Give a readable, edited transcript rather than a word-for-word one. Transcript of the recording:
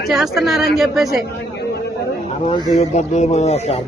చేస్తున్నారని చెప్పేసి.